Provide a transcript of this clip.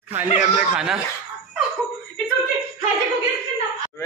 खा लिया हमने खाना।